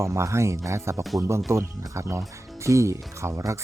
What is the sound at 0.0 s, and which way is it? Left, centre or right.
Speech, right.